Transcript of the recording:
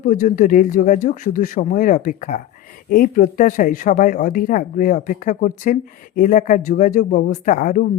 পর্যন্ত রেল যোগাযোগ শুধু সময়ের অপেক্ষা। এই প্রত্যাশায় সবাই অধীর আগ্রহে অপেক্ষা করছেন এলাকার যোগাযোগ ব্যবস্থা আরও।